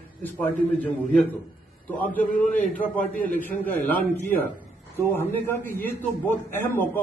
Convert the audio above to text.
इस पार्टी में जमहूरियत हो। तो अब जब इन्होंने intra party election का ऐलान किया तो हमने कहा कि ये तो बहुत अहम मौका।